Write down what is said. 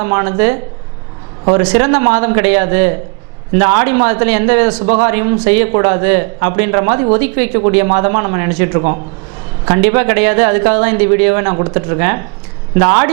மாதமானது ஒரு சிறந்த மாதம் கிடையாது. இந்த ஆடி மாதத்தில் எந்தவித சுபகாரியமும் செய்யக்கூடாது அப்படின்ற மாதிரி ஒதுக்கி வைக்கக்கூடிய மாதமாக நம்ம நினச்சிட்ருக்கோம். கண்டிப்பாக கிடையாது. அதுக்காக தான் இந்த வீடியோவை நான் கொடுத்துட்ருக்கேன். இந்த ஆடி